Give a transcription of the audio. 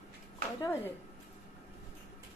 কয়টা বাজে?